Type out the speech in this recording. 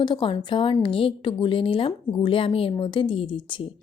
মতো কর্নফ্লাওয়ার নিয়ে একটু গুলে নিলাম, গুলে আমি এর মধ্যে দিয়ে দিচ্ছি।